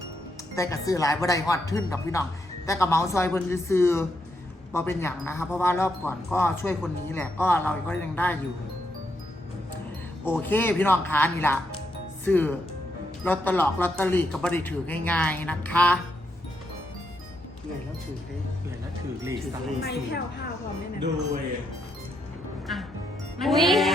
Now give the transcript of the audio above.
แต่ก็ซื้อหลายบ่ได้ฮอดทึนดอกพี่น้อง แต่ก็เหมาซอยเพิ่นซื่อๆบ่เป็นหยังนะคะ เพราะว่ารอบก่อนก็ช่วยคนนี้แหละ ก็เราก็ยังได้อยู่ โอเค พี่น้องคะ นี่ล่ะ ซื้อลอตเตอรี่ก็บ่ได้ถืกง่ายๆ นะคะ เอื้อยแล้วถืกเด้ เอื้อยแล้วถืกเลข ไม่แผ่วพราวพร้อมแน่นะ โดย อ่ะ อุ้ย